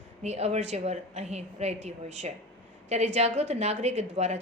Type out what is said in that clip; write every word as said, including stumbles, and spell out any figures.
અવરજવર અહીં રહેતી હોય છે, ત્યારે જાગૃત નાગરિક દ્વારા.